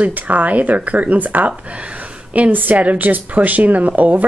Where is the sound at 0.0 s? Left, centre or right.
Right.